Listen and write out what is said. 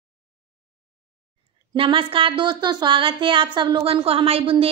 नमस्कार दोस्तों, स्वागत है आप सब लोगन को हमारी बुंदेली।